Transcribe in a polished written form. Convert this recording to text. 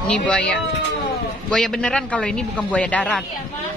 Ini buaya. Buaya beneran kalau ini bukan buaya darat.